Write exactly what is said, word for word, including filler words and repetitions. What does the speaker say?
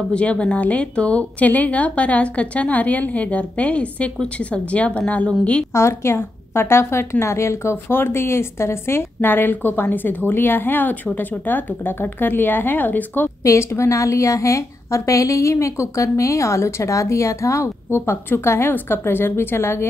भुजिया बना ले तो चलेगा, पर आज कच्चा नारियल है घर पे, इससे कुछ सब्जियां बना लूंगी। और क्या, फटाफट नारियल को फोड़ दिए। इस तरह से नारियल को पानी से धो लिया है और छोटा छोटा टुकड़ा कट कर लिया है और इसको पेस्ट बना लिया है। और पहले ही मैं कुकर में आलू चढ़ा दिया था, वो पक चुका है, उसका प्रेशर भी चला गया।